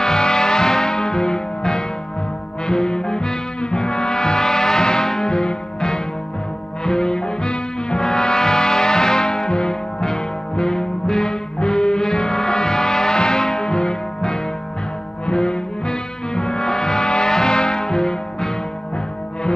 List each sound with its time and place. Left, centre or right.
0.0 s music: left
2.6 s brass instrument: left
6.8 s music: left